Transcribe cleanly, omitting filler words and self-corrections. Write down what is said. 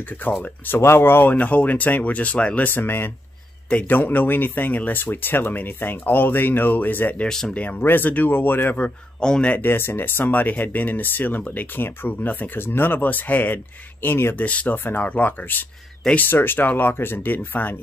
You could call it. So while we're all in the holding tank, we're just like, listen, man, they don't know anything unless we tell them anything. All they know is that there's some damn residue or whatever on that desk and that somebody had been in the ceiling, but they can't prove nothing because none of us had any of this stuff in our lockers. They searched our lockers and didn't find